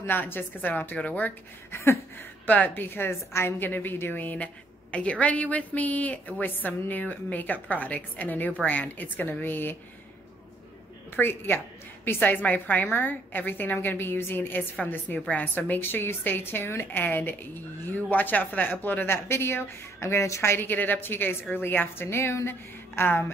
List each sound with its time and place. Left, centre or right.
0.0 s a woman's voice: left
11.1 s a woman's voice: left
20.5 s a woman's voice: left